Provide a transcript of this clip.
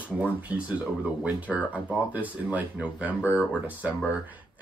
Worn pieces over the winter. I bought this in like November or December.